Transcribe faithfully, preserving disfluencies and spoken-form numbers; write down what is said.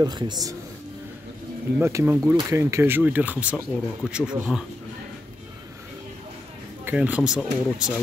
رخيص الماء كيما نقولوا. كاين كاجو يدير خمسة اورو، راكو تشوفوا، ها كاين خمسة اورو تسعة.